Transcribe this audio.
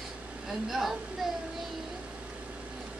And no.